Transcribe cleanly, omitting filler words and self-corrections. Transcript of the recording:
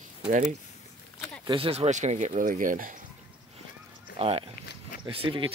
Ready? This is where it's gonna get really good. All right, let's see if we can.